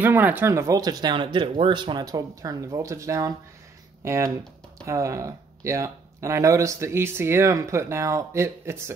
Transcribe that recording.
Even when I turned the voltage down, it did it worse when I told to turn the voltage down. And yeah, and I noticed the ECM putting out, it's